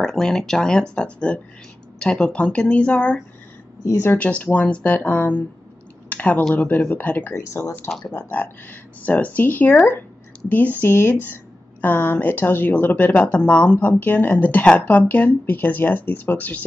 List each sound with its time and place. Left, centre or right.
0.0 s speech: centre
6.0 s a sound: centre
6.5 s speech: left
7.3 s speech: left
8.0 s speech: left